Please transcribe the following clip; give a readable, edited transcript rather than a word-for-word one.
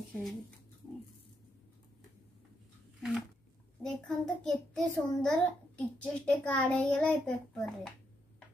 ଦେଖନ୍ତୁ, କେତେ ସୁନ୍ଦର teachers day card ହେଇଗଲା ଏ ପେପରରେ।